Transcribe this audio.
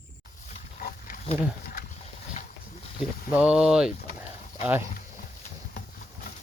เรียบร้อย ไป